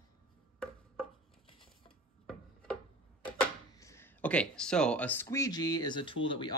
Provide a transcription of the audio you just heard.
Okay, so a squeegee is a tool that we